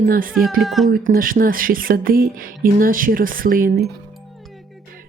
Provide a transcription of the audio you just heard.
Нас, як лікують наші сади і наші рослини.